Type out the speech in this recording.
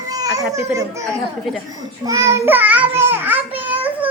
আগে হ্যাপি ফিরো, আগে হ্যাপি ফিরো।